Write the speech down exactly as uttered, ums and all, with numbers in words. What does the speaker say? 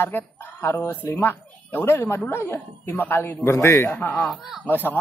Target harus lima, ya udah lima dulu aja, lima kali dulu Berhenti. Aja. Ha-ha. Nggak usah.